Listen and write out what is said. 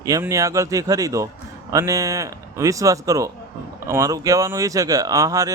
એમની આગળથી ખરીદો અને વિશ્વાસ કરો. મારું કહેવાનું એ છે કે આહાર.